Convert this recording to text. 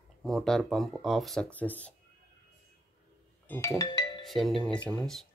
Motor pump off success. Okay, sending SMS.